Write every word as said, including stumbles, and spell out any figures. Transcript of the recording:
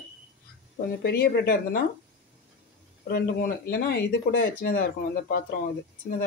கொஞ்சம் பெரிய ப்ரெட்டாக இருந்ததுன்னா ரெண்டு மூணு, இல்லைன்னா இது கூட சின்னதாக இருக்கணும். அந்த பாத்திரம் இது சின்னதாக.